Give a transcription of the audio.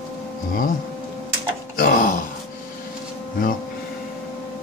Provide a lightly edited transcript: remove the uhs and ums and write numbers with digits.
Huh? Ah. Yeah.